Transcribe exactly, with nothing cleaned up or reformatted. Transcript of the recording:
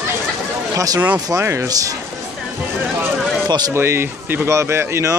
Passing around flyers. Possibly people got a bit, you know.